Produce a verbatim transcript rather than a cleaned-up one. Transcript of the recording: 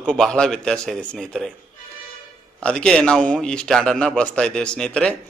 ಬಹಳ ವ್ಯತ್ಯಾಸ ಇದೆ ಸ್ನೇಹಿತರೆ. ಅದಕ್ಕೆ ನಾವು ಈ ಸ್ಟ್ಯಾಂಡನ್ನು ಬಳಸ್ತಾ ಇದ್ದೇವೆ ಸ್ನೇಹಿತರೆ.